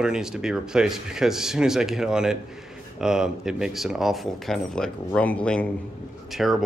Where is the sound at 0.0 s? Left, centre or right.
Centre.